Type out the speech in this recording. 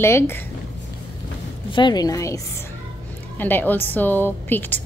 Leg, very nice. And I also picked